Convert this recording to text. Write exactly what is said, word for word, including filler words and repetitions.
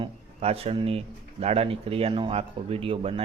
પાછળની દાડાની ક્રિયાનો આખો વિડીયો બનાવી.